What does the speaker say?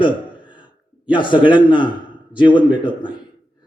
या सगळ्यांना जेवण भेटत नाही.